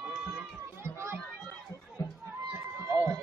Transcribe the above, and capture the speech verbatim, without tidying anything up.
Oh.